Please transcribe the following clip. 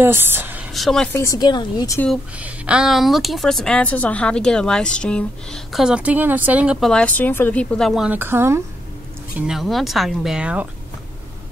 Just show my face again on YouTube. And I'm looking for some answers on how to get a live stream, because I'm thinking of setting up a live stream for the people that want to come. You know who I'm talking about.